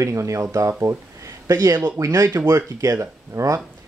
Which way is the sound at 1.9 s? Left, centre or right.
Right.